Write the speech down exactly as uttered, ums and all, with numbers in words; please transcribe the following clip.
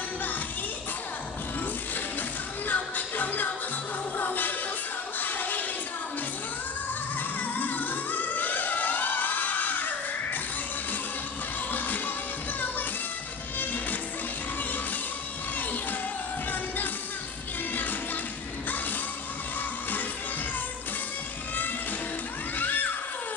Bite. No, no, no, no, whoa, whoa, so slow, baby, don't. Under my skin, I got.